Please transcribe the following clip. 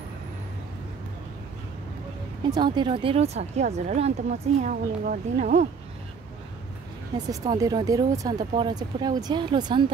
यहाँ चाहिँ अँध्यारो अँध्यारो छ कि हजुरहरू, अन्त म चाहिँ यहाँ आउने गर्दिनँ हो। यहाँ चाहिँ यस्तो अँध्यारो अँध्यारो छ, अन्त पर चाहिँ पुरा उज्यालो छ नि त।